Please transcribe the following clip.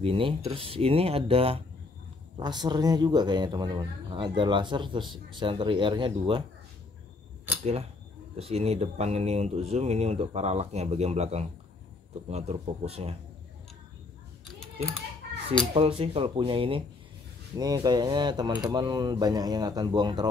Ini terus ini ada lasernya juga kayaknya teman-teman. Ada laser, terus senter IR-nya dua. Oke lah. Terus ini depan ini untuk zoom, ini untuk paralaknya bagian belakang untuk mengatur fokusnya. Oke, simple sih kalau punya ini. Ini kayaknya teman-teman banyak yang akan buang.